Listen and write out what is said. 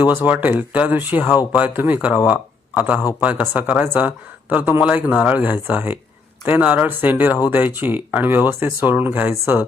दिवस वाटेल त्या दिवशी हा उपाय तुम्ही करावा. आता हा उपाय कसा करायचा, तर तुम्हाला एक नारळ घ्यायचा आहे. ते नारळ शेंडी राहू द्यायची आणि व्यवस्थित सोलून घ्यायचं.